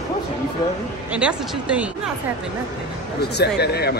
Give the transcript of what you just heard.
You feel me? And that's what you think. I'm not tapping nothing. I'm gonna tap that ass.